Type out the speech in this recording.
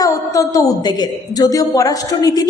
অত্যন্ত উদ্বেগের। যদিও পররাষ্ট্রনীতি।